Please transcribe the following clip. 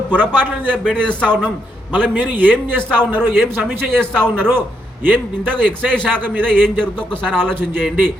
పొరపాట్లను బయట చేస్తూ ఉన్నాం. మళ్ళీ మీరు ఏం చేస్తూ ఉన్నారు, ఏం సమీక్ష చేస్తూ ఉన్నారు, ఏం ఇంతకు ఎక్సైజ్ శాఖ మీద ఏం జరుగుతుందో ఒక్కసారి ఆలోచన చేయండి.